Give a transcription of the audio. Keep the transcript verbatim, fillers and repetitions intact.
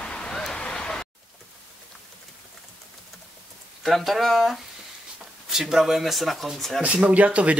Tram tada. Připravujeme se na koncert. Musíme udělat to video.